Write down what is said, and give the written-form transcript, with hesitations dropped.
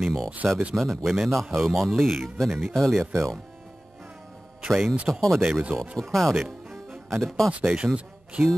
Many more servicemen and women are home on leave than in the earlier film. Trains to holiday resorts were crowded, and at bus stations, queues.